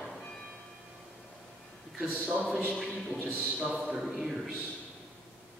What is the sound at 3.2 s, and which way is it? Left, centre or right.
Speech, right.